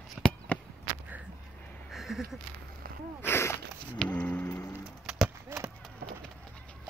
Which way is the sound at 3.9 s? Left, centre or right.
Left.